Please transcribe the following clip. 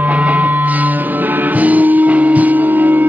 (no speech)